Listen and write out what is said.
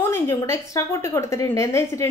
3 ഇഞ്ചും കൂടെ എക്സ്ട്രാ കൂട്ടി കൊടുത്തിട്ടുണ്ട്. എന്താ വെച്ചിട്ടുണ്ടെങ്കിൽ